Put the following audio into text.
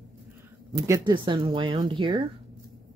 Get this unwound here.